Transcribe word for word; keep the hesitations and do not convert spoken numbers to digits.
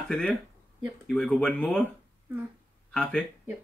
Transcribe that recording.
Happy there? Yep. You want to go one more? No. Happy? Yep.